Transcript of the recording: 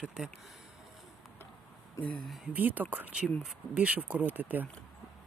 Віток, чим більше вкоротите.